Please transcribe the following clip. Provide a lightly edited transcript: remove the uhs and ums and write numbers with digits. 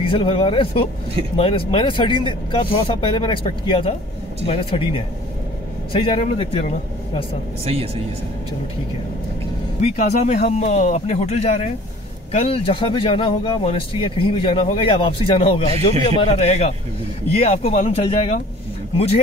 Diesel भरवा रहे हैं तो -13 का थोड़ा सा पहले मैंने एक्सपेक्ट किया था, -13 है। सही जा रहे हैं हम लोग, देखते रहना रास्ता। सही है, सही है सर। चलो ठीक है। अभी काजा में हम अपने होटल जा रहे हैं। कल जहाँ भी जाना होगा, मोनेस्ट्री या कहीं भी जाना होगा या वापसी जाना होगा, जो भी हमारा रहेगा ये आपको मालूम चल जाएगा। मुझे।